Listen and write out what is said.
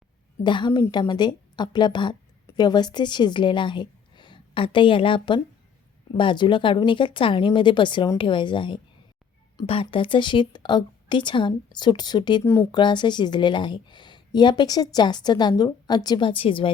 10 मिनटामध्ये आपला भात व्यवस्थित शिजलेला आहे. आता याला आपण बाजूला काढून एका चाळणीमध्ये पसरवून ठेवायचं आहे. भाताचा शीत अगदी छान सुटसुटीत मोकळा असा शिजलेला आहे. यापेक्षा जास्त तांदूळ अजिबात शिजवायचा.